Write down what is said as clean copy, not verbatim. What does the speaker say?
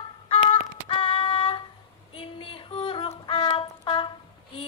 A, A. Ini huruf apa?